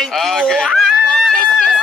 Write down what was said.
Oké.